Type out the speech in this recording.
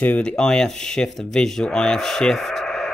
To the IF shift, the visual IF shift.